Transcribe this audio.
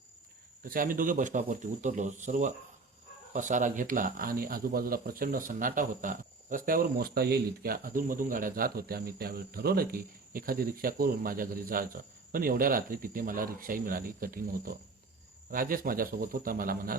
तसे आम्ही दोघे बसस्टॉपवरती उतरलो. सर्व पसारा घेतला आणि आजूबाजूला प्रचंड सन्नाटा होता. रस्त्यावर मोजता येईल इतक्या अधूनमधून गाड्या जात होत्या. मी त्यावेळी ठरवलं की एखादी रिक्षा करून माझ्या घरी जायचं, पण एवढ्या रात्री तिथे मला रिक्षाही मिळाली कठीण होतं. राजेश माझ्यासोबत होता. मला म्हणाला.